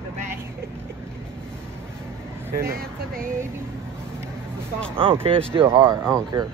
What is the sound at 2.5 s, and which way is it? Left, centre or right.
Speech, right.